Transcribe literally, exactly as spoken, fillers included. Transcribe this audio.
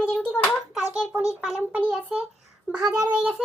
যে রুটি করবো, কালকের পনির পালং পনির আছে, ভাজা রয়ে গেছে।